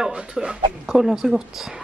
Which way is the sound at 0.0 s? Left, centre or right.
Centre.